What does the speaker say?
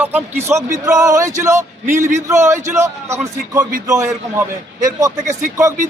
যখন কৃষক বিদ্রোহ হয়েছিল, নীল বিদ্রোহ হয়েছিল, তখন শিক্ষক বিদ্রোহ এরকম হবে। এরপর থেকে শিক্ষক।